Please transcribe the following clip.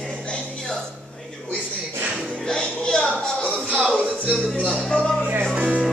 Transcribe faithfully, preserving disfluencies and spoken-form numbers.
Thank you. We thank you Thank you. for the power that's in the blood.